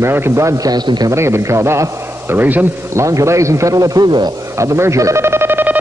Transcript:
American Broadcasting Company have been called off. The reason? Long delays in federal approval of the merger.